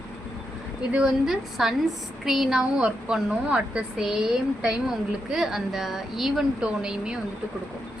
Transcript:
இது வந்து சன்ஸ்க்ரீனாகவும் ஒர்க் பண்ணும். At the same time உங்களுக்கு அந்த ஈவன் டோனையுமே வந்துட்டு கொடுக்கும்.